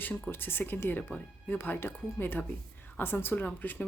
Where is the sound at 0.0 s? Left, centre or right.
Left.